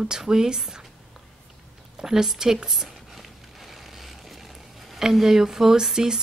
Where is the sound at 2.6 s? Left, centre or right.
Centre.